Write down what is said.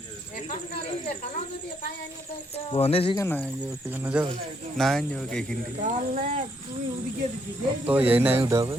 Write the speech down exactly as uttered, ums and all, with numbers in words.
বনেছি কেন না যাবে না যাবে এখানটি তো এই নাই উঠাবে।